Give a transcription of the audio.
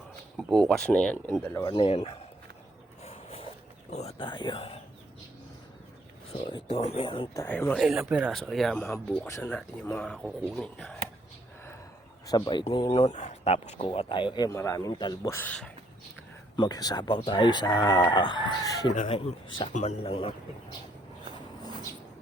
Bukas na yan, yung dalawa na yan. Kuha tayo. So ito, meron tayo mga ilang piraso. Kaya mga bukas na natin yung mga kukunin. Sabay na yun nun. Tapos kuha tayo, eh maraming talbos. Magsasabaw tayo sa sinaing. Sama na lang natin.